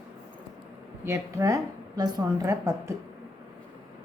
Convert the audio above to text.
8.5 plus 1.5 10.